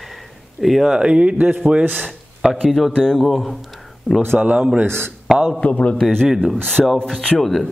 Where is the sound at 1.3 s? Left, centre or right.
Right.